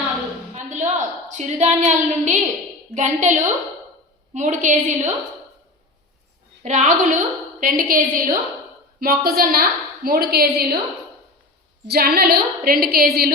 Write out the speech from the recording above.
అందులో చిరుధాన్యాల నుండి గంటెలు 3 కేజీలు, రాగులు 2 కేజీలు, మొక్కజొన్న 3 కేజీలు, జొన్నలు 2 కేజీలు.